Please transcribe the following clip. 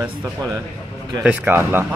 Questa qual è? Che... Pescarla.